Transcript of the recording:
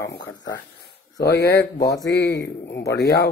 काम करता है। तो ये एक बहुत ही बढ़िया।